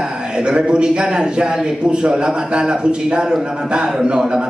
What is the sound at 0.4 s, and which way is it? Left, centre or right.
A man's voice, right.